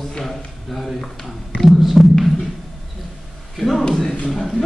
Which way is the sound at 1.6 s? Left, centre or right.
Centre.